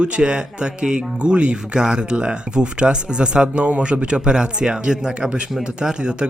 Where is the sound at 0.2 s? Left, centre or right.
Right.